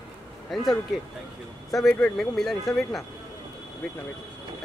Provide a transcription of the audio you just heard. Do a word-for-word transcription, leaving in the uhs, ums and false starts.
Sachin sir रुकिए। Thank you. Sir wait wait, मेरे को मिला नहीं सर, वेट ना वेट ना वेट।